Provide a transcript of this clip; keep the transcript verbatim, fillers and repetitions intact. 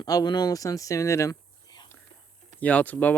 Abone olursanız sevinirim. Yakup Baba.